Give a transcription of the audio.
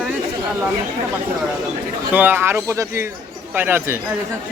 আর লাল মুখটা 500 টাকা রাখলাম। তো আরও প্রজাতির পায়রা আছে? হ্যাঁ।